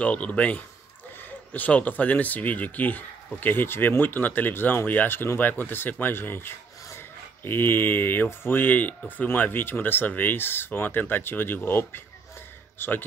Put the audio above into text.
Pessoal, tudo bem? Pessoal, tô fazendo esse vídeo aqui porque a gente vê muito na televisão e acha que não vai acontecer com a gente. E eu fui uma vítima dessa vez, foi uma tentativa de golpe. Só que